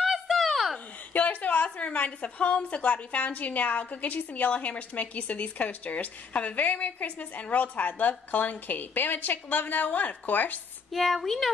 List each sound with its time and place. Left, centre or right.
0.0 s a sound: centre
1.1 s a woman's voice: left
10.9 s speech: centre